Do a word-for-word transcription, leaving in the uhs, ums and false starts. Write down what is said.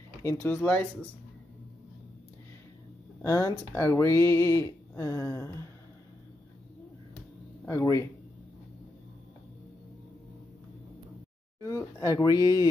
Into slices and agree uh, agree. To agree.